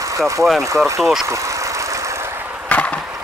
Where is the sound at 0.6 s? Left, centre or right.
Right.